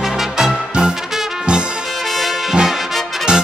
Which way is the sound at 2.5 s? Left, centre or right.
Centre.